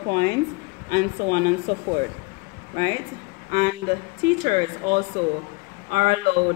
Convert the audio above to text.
Points, and so on and so forth, right? And teachers also are allowed.